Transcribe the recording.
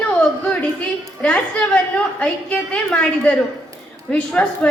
ಒಗ್ಗೂಡಿಸಿ ರಾಷ್ಟ್ರವನ್ನು ಐಕ್ಯತೆ ಮಾಡಿದರು. ವಿಶ್ವ.